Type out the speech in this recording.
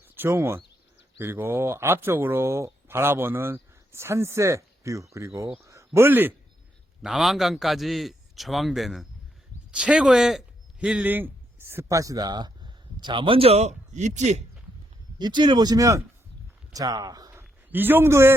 정원, 그리고 앞쪽으로 바라보는 산세 view, 그리고 멀리 남한강까지 조망되는 최고의 힐링 spot이다. 자, 먼저 입지를 보시면, 자, 이 정도의